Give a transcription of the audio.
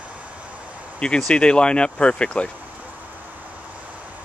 You can see they line up perfectly.